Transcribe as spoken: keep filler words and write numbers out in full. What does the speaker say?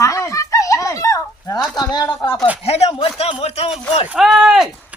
હા, તમે હેડો ફટાફટ. હેડો મોર થા, મોર થા, મોર. એય!